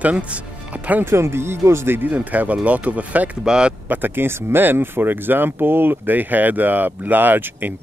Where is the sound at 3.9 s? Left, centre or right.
Right.